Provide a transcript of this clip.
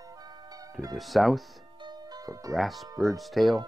To the south for grass bird's tail.